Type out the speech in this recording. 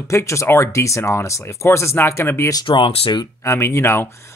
The pictures are decent, honestly. Of course, it's not going to be a strong suit. I mean, you know.